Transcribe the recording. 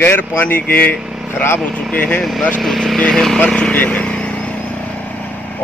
बगैर पानी के खराब हो चुके हैं, नष्ट हो चुके हैं, मर चुके हैं।